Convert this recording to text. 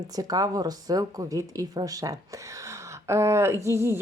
Цікаву розсилку від Yves Rocher. Її